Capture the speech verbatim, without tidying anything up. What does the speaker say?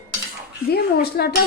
দিয়ে মশলাটা।